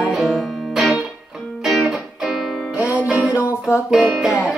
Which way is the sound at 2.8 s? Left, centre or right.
Left.